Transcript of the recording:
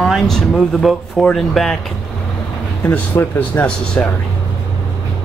Lines and move the boat forward and back in the slip as necessary.